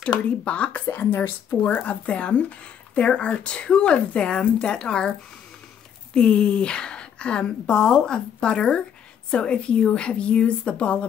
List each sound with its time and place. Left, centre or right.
0.0 s a woman's voice: centre
0.9 s speech: left
1.8 s a woman's voice: left
6.1 s a woman's voice: centre